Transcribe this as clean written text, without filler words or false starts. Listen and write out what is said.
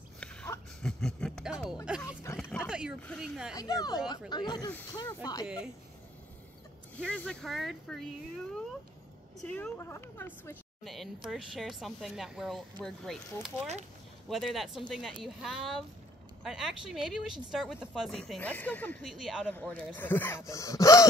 Oh, I thought you were putting that in your bra for later. I had to clarify. Okay. Here's a card for you, too. Well, I'm going to switch. And first share something that we're grateful for, whether that's something that you have. And actually, maybe we should start with the fuzzy thing. Let's go completely out of order is what's going to happen.